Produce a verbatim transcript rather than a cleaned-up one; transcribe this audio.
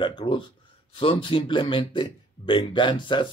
Veracruz son simplemente venganzas.